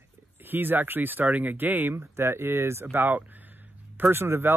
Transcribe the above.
He's actually starting a game that is about personal development.